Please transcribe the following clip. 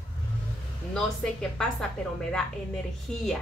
No sé qué pasa, pero me da energía.